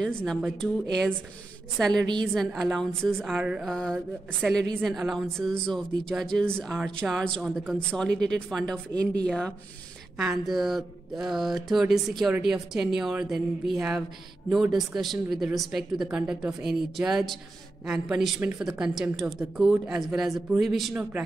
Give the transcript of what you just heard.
Number two is salaries and allowances of the judges are charged on the Consolidated Fund of India. And the third is security of tenure. Then we have no discussion with respect to the conduct of any judge and punishment for the contempt of the court, as well as the prohibition of